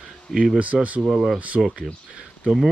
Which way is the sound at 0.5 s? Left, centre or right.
Right.